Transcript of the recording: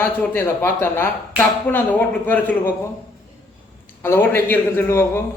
ஒருத்தன் இதை பார்த்தான்னா டப்புன்னு அந்த ஹோட்டல் பேரை சொல்லி பார்ப்போம், அந்த ஹோட்டல் எங்கே இருக்குன்னு சொல்லி பார்ப்போம்.